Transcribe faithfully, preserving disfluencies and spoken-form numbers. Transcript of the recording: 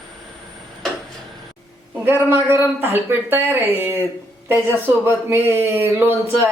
गरमागरम थालपीठ तयार आहेत. त्याच्यासोबत मी लोणचं.